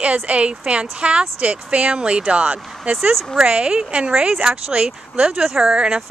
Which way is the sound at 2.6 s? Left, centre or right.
Centre.